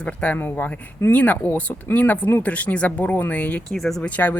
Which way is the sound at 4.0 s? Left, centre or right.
Left.